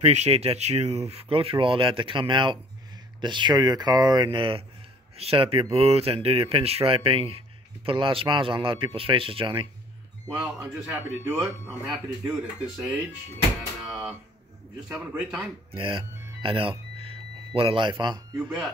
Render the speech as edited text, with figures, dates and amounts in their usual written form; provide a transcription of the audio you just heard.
Appreciate that you go through all that to come out, to show your car and set up your booth and do your pinstriping. You put a lot of smiles on a lot of people's faces, Johnny. Well, I'm just happy to do it. I'm happy to do it at this age, and just having a great time. Yeah, I know. What a life, huh? You bet.